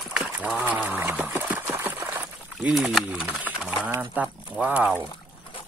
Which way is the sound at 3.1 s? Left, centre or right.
Right.